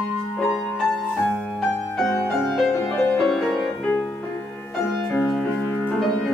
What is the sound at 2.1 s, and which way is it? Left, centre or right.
Music, centre.